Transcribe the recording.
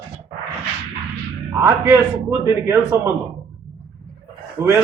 ఆ కేసుకు దీనికి ఏం సంబంధం? నువ్వే.